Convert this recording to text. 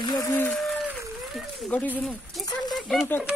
ये अपनी गाड़ी दोनों।